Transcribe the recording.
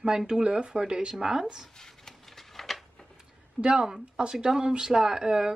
Mijn doelen voor deze maand. Dan, als ik dan omsla,